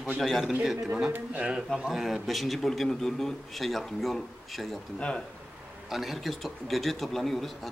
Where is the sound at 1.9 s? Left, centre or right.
Centre.